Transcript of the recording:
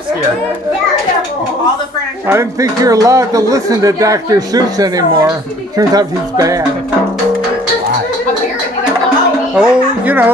Here. All the furniture. I didn't think you're allowed to listen to Dr. Seuss anymore. Turns out he's bad. Why? Apparently that's all we need. Oh, you know.